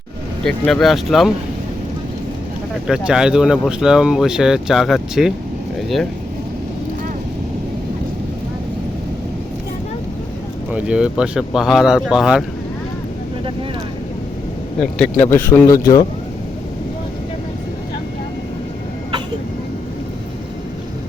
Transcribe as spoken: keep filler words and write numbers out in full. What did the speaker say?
টেকনাফে আসলাম, একটা চায়ের দোকানে বসলাম, বসে চা খাচ্ছি। এই যে ওই যে ওই পাশে পাহাড় আর পাহাড়, টেকনাফের সৌন্দর্য।